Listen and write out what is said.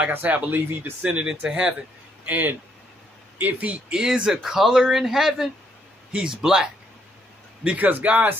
Like I said, I believe he descended into heaven. And if he is a color in heaven, he's black. Because God